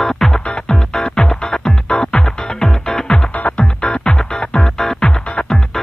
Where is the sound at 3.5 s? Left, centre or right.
Left.